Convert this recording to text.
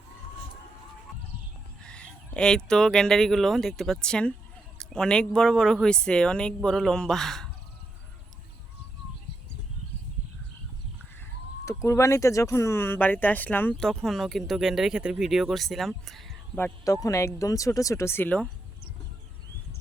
এই তো গেন্ডারিগুলো দেখতে পাচ্ছেন, অনেক বড় বড় হয়েছে, অনেক বড় লম্বা। তো কুরবানিতে যখন বাড়িতে আসলাম তখনও কিন্তু গেন্ডারি ক্ষেতের ভিডিও করছিলাম, বাট তখন একদম ছোট ছোট ছিল।